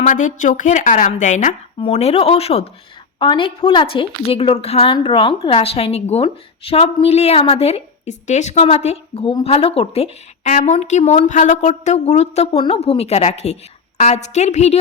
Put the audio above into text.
আমাদের চোখের আরাম দেয় না, মনেরও ঔষধ। অনেক ফুল আছে যেগুলোর ঘ্রাণ, রং, রাসায়নিক গুণ সব মিলিয়ে আমাদের স্ট্রেস কমাতে, ঘুম ভালো করতে, এমনকি মন ভালো করতেও গুরুত্বপূর্ণ ভূমিকা রাখে। আজকের ভিডিও।